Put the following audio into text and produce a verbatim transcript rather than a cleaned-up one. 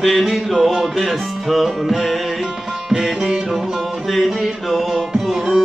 Delilo destane, delilo delilo.